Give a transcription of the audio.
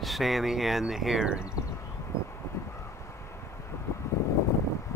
Sammy and the Heron.